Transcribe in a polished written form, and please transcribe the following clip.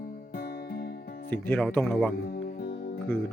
สิ่งที่เราต้องระวัง คือ